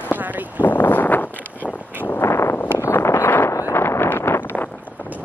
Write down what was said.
Hari.